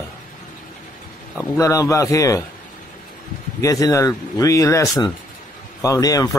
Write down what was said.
I'm glad I'm back here, getting a real lesson from the Emperor.